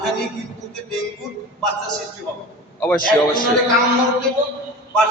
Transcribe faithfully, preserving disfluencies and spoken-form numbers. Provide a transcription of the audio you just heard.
এখানেই কিন্তু যে ডেঙ্গুর বাচ্চা সৃষ্টি হবে। অবশ্যই অবশ্যই। একজনের কামড় দেব।